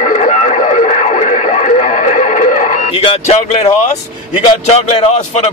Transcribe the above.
You got chocolate horse? You got chocolate horse for the